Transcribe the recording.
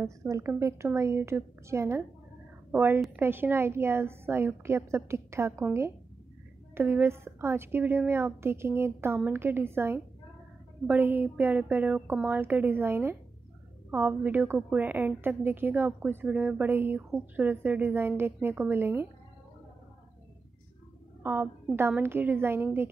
Welcome back to my YouTube channel World Fashion Ideas. I hope कि आप सब ठीक ठाक होंगे। तो व्यूअर्स, आज की वीडियो में आप देखेंगे दामन के डिज़ाइन, बड़े ही प्यारे प्यारे और कमाल के डिज़ाइन है। आप वीडियो को पूरे एंड तक देखिएगा, आपको इस वीडियो में बड़े ही खूबसूरत से डिज़ाइन देखने को मिलेंगे। आप दामन की डिज़ाइनिंग।